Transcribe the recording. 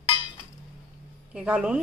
हे घालून.